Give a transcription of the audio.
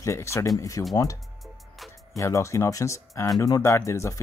Play XtraDIMM if you want. You have lock screen options, and do note that there is a